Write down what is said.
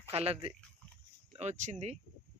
కలర్ది వచ్చింది.